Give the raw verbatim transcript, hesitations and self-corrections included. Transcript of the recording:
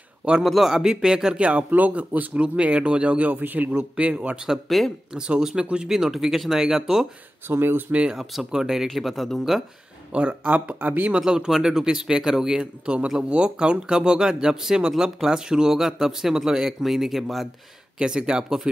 और मतलब अभी पे करके आप लोग उस ग्रुप में ऐड हो जाओगे, ऑफिशियल ग्रुप पे व्हाट्सएप पे। सो उसमें कुछ भी नोटिफिकेशन आएगा तो सो मैं उसमें आप सबको डायरेक्टली बता दूंगा। और आप अभी मतलब two hundred rupees पे करोगे तो मतलब वो काउंट कब होगा, जब से मतलब क्लास शुरू होगा तब से, मतलब एक महीने के बाद कह सकते हैं आपको।